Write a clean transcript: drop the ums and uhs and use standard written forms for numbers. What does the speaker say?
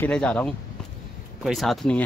अकेले जा रहा हूँ, कोई साथ नहीं है।